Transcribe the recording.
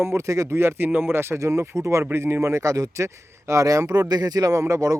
নম্বর থেকে 2 আর 3 নম্বর আসার জন্য foot over bridge নির্মাণের কাজ হচ্ছে। আর র্যাম্প রোড দেখেছিলাম আমরা বড়।